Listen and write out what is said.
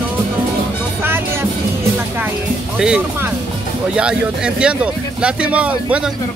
No sale así en la calle, no es normal. O ya, yo entiendo. Lástima, bueno.